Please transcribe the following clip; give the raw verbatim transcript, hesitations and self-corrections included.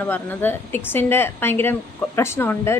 പറഞ്ഞത്. ടിക്സിന്റെ ഭയങ്കര പ്രശ്നമുണ്ട്.